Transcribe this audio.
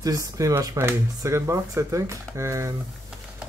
This is pretty much my second box, I think, and.